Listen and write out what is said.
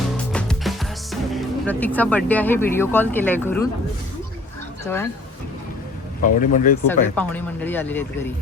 प्रतीकचा birthday आहे, video call केलाय घरून. जवळ. पाहुणे मंडळी खूप आहेत. सगळे पाहुणे मंडळी आलेले आहेत घरी.